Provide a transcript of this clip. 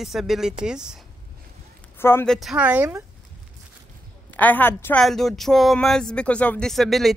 Disabilities. From the time I had childhood traumas because of disability.